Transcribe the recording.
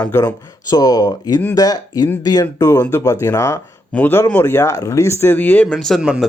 சங்கரும். So இந்த Indian 2 வந்து பார்த்தீங்கன்னா முதல் முறையாக ரிலீஸ் தேதியே மென்ஷன் பண்ணது.